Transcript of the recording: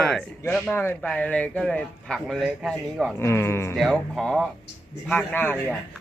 เยอะมากเกินไปเลยก็เลยผักมันเลยแค่นี้ก่อน อืม เดี๋ยวขอภาคหน้าดีกว่า